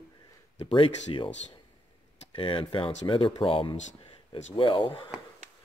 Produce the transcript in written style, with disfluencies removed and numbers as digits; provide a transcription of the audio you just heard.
the brake seals and found some other problems as well.